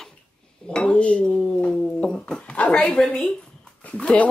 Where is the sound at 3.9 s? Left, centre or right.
Left.